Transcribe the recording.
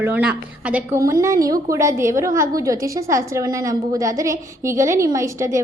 ಅದಕ್ಕೂ ಮುನ್ನ ನೀವು ಕೂಡ ದೇವರು ಹಾಗೂ ಜ್ಯೋತಿಷ್ಯ ಶಾಸ್ತ್ರವನ್ನು ನಂಬುವುದಾದರೆ ಈಗಲೇ ನಿಮ್ಮ ಇಷ್ಟ.